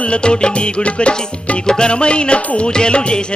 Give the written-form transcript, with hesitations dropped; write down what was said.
తోటి నీ గుడికొచ్చి నీకు ఘనమైన పూజలు చేసే.